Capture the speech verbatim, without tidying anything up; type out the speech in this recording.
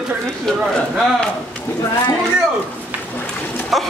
This shit right now. Julio.